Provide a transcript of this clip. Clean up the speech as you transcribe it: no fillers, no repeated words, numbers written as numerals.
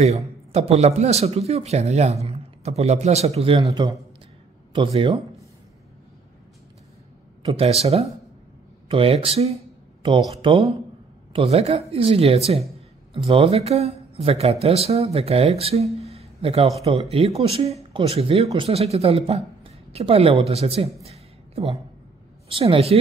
2. Τα πολλαπλάσια του 2 ποια είναι, για να δούμε. Τα πολλαπλάσια του 2 είναι το 2, το 4, το 6, το 8, το 10, η ζυγή, έτσι. 12, 14, 16, 18, 20, 22, 24 κτλ. Και πάει λέγοντας, έτσι. Λοιπόν, συνεχίζουμε.